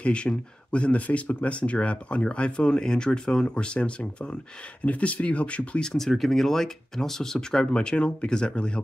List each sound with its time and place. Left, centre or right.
0.0 s speech: left
5.8 s speech: centre